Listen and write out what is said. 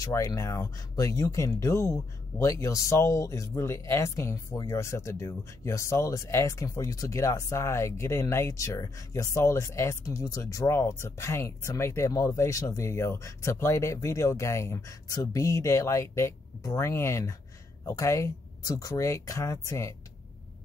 Right now, but you can do what your soul is really asking for yourself to do. Your soul is asking for you to get outside, get in nature. Your soul is asking you to draw, to paint, to make that motivational video, to play that video game, to be that, like, that brand, okay? To create content.